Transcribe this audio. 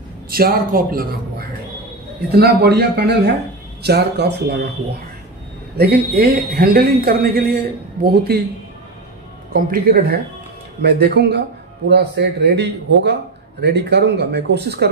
4 cup लगा हुआ है, इतना बढ़िया पैनल है, 4 कप लगा हुआ है। लेकिन ये हैंडलिंग करने के लिए बहुत ही कॉम्प्लिकेटेड है। मैं देखूंगा पूरा सेट रेडी होगा, रेडी करूंगा, मैं कोशिश करूंगा।